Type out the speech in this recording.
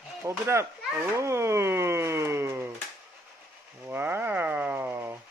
Hold it up. Ooh. Wow.